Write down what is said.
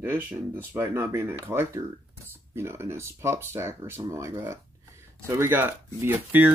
Condition, despite not being a collector, you know, in his pop stack or something like that. So we got the